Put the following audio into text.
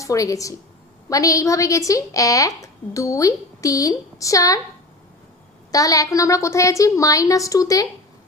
ফোরে গেছি, মানে এইভাবে গেছি 1, 2, 3, 4। তাহলে এখন আমরা কোথায় আছি? -2-তে।